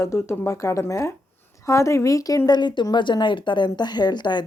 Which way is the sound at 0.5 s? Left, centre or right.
Left.